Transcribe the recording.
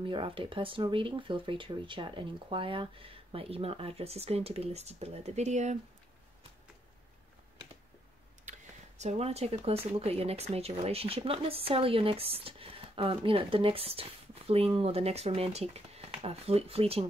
You're after a personal reading, feel free to reach out and inquire. My email address is going to be listed below the video. So I want to take a closer look at your next major relationship, not necessarily your next, the next fling or the next romantic, fleeting